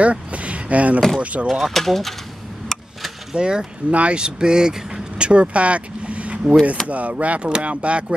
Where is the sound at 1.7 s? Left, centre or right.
Centre.